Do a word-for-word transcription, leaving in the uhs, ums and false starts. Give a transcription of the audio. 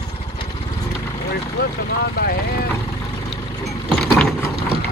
We flip them on by hand.